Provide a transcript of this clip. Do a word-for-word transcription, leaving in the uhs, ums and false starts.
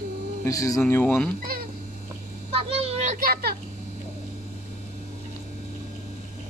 This is the new one. Падна му ръката.